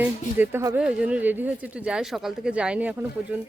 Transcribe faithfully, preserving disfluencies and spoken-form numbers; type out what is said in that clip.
যেতে হবে, ওই জন্য রেডি হয়েছে, একটু যাই। সকাল থেকে যাইনি এখনো পর্যন্ত।